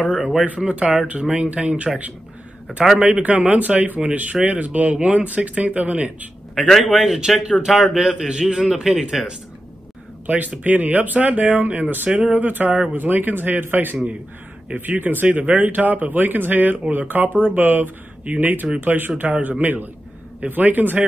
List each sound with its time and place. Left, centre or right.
0.1 s speech: centre
3.0 s speech: right
6.5 s a man's voice: centre
6.9 s a man's voice: centre
10.2 s speech: right
15.2 s speech: right
15.6 s speech: right